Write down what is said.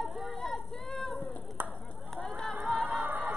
Play that one.